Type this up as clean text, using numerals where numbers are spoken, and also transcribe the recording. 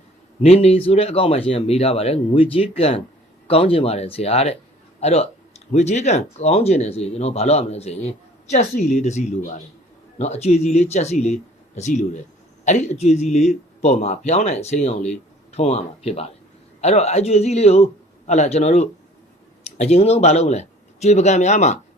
နေနေဆိုတဲ့အကောင့်မှာရှင်ကမေးထားပါတယ်ငွေကြေးကံကောင်းချင်ပါတယ်ဆရာတဲ့။အဲ့တော့ငွေကြေးကံကောင်းချင်တယ်ဆိုရင်ကျွန်တော်ဘာလုပ်ရမလဲဆိုရင်ကြက်စေ့လေးတစ်စေ့လိုပါတယ်နော်အကြွေစေ့လေးကြက်စေ့လေးတစ်စေ့လိုတယ်အဲ့ဒီအကြွေစေ့လေးပေါ်မှာဖယောင်းတိုင်အစိမ်းရောင်လေးထွန်းရမှာဖြစ်ပါတယ်အဲ့တော့အကြွေစေ့လေးကိုဟာလာကျွန်တော်တို့အရင်ဆုံးဘာလုပ်မလဲကြွေပန်းကန်ပြားမှာ။